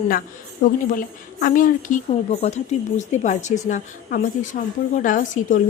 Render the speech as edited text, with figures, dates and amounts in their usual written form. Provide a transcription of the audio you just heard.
না। অগ্নি বলে, আমি আর কি করব কথা, তুই বুঝতে পারছিস না, আমাদের সম্পর্কটা শীতল।